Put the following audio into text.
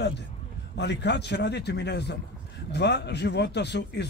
Rade. Ali kad će raditi mi ne znamo. Dva života su iz.